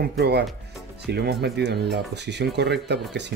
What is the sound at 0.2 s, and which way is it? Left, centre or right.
Speech, right.